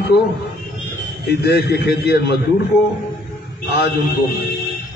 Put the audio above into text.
को, इस देश के खेतिहर मजदूर को आज उनको।